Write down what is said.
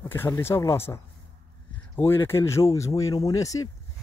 ما كيخلي حتى بلاصة. هو الا كان الجو زوين ومناسب.